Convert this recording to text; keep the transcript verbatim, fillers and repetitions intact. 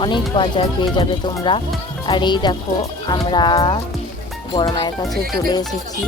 অনেক বাজার পেয়ে যাবে তোমরা। আর এই দেখো, আমরা বড় মায়ের কাছে চলে এসেছি।